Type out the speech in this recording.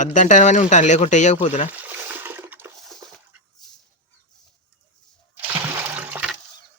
వద్దంటానని ఉంటాను, లేకుంటే వేయకపోతున్నా.